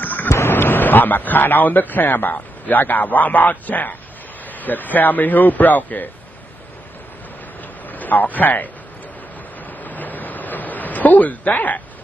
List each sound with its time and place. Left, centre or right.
0.0 s waves: left
0.3 s speech: left
7.9 s a man's voice: left
9.8 s a sound: left